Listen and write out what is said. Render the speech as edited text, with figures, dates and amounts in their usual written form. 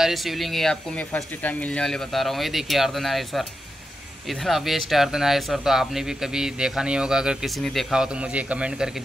सारे शिवलिंग है, आपको मैं फर्स्ट टाइम मिलने वाले बता रहा हूँ। ये देखिए अर्धनारीश्वर, इतना बेस्ट अर्धनारीश्वर तो आपने भी कभी देखा नहीं होगा। अगर किसी ने देखा हो तो मुझे कमेंट करके।